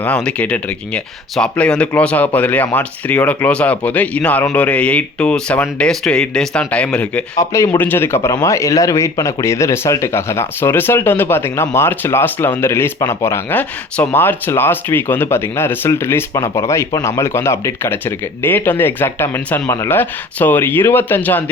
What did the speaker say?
தான் வந்து கேட்டுட்டு இருக்கீங்க. ஸோ அப்ளை வந்து க்ளோஸ் ஆக போகுது இல்லையா? மார்ச் 3யோட க்ளோஸ் ஆக போகுது. இன்னும் அரௌண்ட் ஒரு 8 to 7 days to 8 days தான் டைம் இருக்குது. அப்ளை முடிஞ்சதுக்கப்புறமா எல்லாரும் வெயிட் பண்ணக்கூடியது ரிசல்ட்டுக்காக தான். ஸோ ரிசல்ட் வந்து பார்த்தீங்கன்னா மார்ச் லாஸ்ட்டில் வந்து ரிலீஸ் பண்ண போகிறாங்க. So March last week வந்து பார்த்தீங்கன்னா ரிசல்ட் ரிலீஸ் பண்ண போகிறதா இப்போ நம்மளுக்கு வந்து அப்டேட் கிடச்சிருக்கு. டேட் வந்து எக்ஸாக்டாக மென்ஷன் பண்ணலை. ஸோ ஒரு 25ஆம்.